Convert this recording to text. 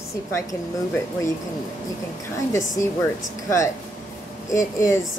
See if I can move it where you can kind of see where it's cut. It is.